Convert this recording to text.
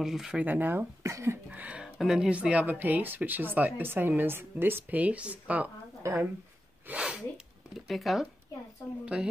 Modeled through there now. And then here's the other piece, which is like the same as this piece, but a bit bigger. So